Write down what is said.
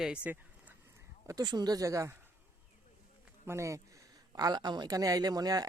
আইছে। এত সুন্দর জায়গা, মানে এখানে আইলে মনে।